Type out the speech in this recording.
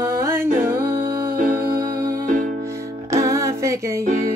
I know. I think of you.